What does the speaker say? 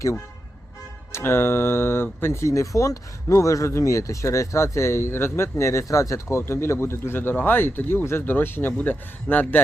Пенсійний фонд. Ну, ви ж розумієте, що реєстрація, розмитнення і реєстрація такого автомобіля буде дуже дорога, і тоді вже здорожчання буде на